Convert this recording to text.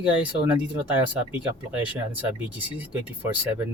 Guys, so nandito na tayo sa pick-up location natin sa BGC 24/7.